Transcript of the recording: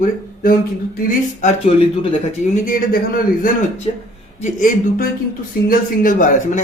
দেখুন কিন্তু 30 আর 40 দুটো দেখাচ্ছে। ইউনিকে এটা দেখানোর রিজন হচ্ছে যে এই দুটোই কিন্তু সিঙ্গেল সিঙ্গেল বার আছে, মানে।